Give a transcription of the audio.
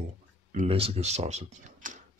Let's get started.